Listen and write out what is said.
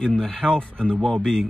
In the health and the well-being.